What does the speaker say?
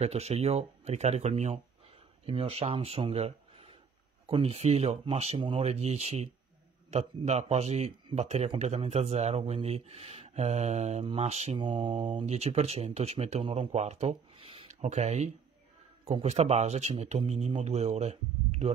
Ripeto, se io ricarico il mio Samsung con il filo massimo un'ora e 10 da quasi batteria completamente a zero, quindi massimo un 10%, ci metto un'ora e un quarto, ok? Con questa base ci metto minimo 2 ore, 2 ore.